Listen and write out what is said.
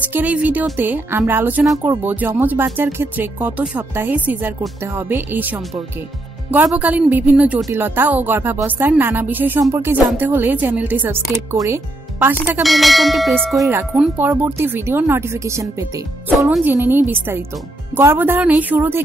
আজকের এই ভিডিওতে আমরা আলোচনা করব যমজ বাচ্চার ক্ষেত্রে কত সপ্তাহে সিজার করতে হবে এই সম্পর্কে। গর্ভকালীন বিভিন্ন জটিলতা ও গর্ভাবস্থার নানা বিষয় সম্পর্কে জানতে হলে চ্যানেলটি সাবস্ক্রাইব করে পাশে থাকা বেল আইকনটি প্রেস করে রাখুন পরবর্তী ভিডিওর নোটিফিকেশন পেতে। চলুন জেনে নিই বিস্তারিত। গর্ভধারণের শুরু থেকে।